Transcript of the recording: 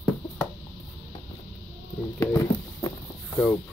Okay, go.